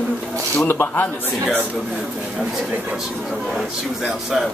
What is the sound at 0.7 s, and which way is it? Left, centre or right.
Speech, left.